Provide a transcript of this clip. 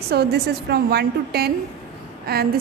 So this is from 1 to 10 and this